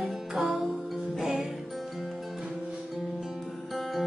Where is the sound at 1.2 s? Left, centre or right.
Centre.